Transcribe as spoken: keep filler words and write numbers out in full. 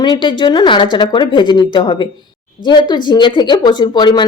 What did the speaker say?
মিনিটের জন্য নাড়াচাড়া করে ভেজে নিতে হবে। যেহেতু ঝিঙে থেকে প্রচুর পরিমাণে।